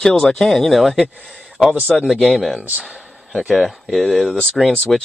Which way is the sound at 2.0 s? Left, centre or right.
Centre.